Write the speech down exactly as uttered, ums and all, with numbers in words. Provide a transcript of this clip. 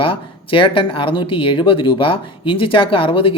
ചേട്ടൻ അറുന്നൂറ്റി എഴുപത് രൂപ. ഇഞ്ചി ചാക്ക് അറുപത്.